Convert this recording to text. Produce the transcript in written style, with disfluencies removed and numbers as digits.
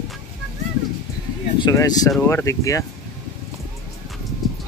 So guys सरोवर दिख गया।